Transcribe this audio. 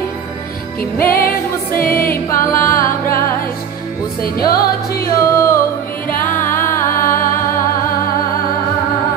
Que mesmo sem palavras, o Senhor te ouvirá.